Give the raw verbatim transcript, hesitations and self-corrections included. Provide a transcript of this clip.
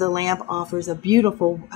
The lamp offers a beautiful